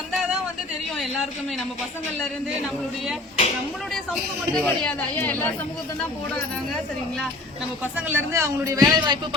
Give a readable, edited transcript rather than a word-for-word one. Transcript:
வந்தாதான் வந்து தெரியும் எல்லாருக்குமே. நம்ம பசங்கள்ல இருந்து நம்மளுடைய சமூகம் மட்டும் கிடையாது ஐயா, எல்லா சமூகத்தும் தான் போடாதாங்க, சரிங்களா? நம்ம பசங்கள்ல இருந்து அவங்களுடைய வேலை வாய்ப்பு.